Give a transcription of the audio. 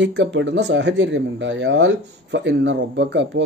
ക്കപ്പെടുന്ന സാഹചര്യമുണ്ടായാൽ ഫഇന്ന റബ്ബക, അപ്പോൾ